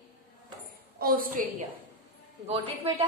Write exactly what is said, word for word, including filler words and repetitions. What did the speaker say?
Australia. Got it, beta?